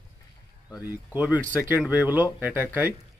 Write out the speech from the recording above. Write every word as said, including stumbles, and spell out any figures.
మరి Covid second వేవ్లో attack అయి.